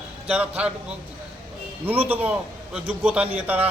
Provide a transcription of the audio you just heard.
যারা থার্ড ন্যূনতম যোগ্যতা নিয়ে তারা।